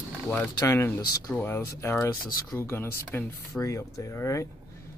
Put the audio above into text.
while turning the screw, or else the screw gonna spin free up there. Alright.